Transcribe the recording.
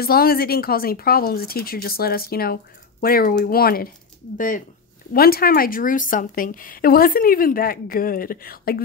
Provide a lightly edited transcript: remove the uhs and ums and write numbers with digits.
As long as it didn't cause any problems, the teacher just let us, you know, whatever we wanted. But one time I drew something. It wasn't even that good. Like,